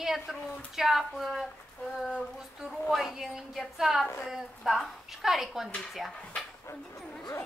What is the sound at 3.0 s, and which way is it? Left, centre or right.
A woman's voice, centre.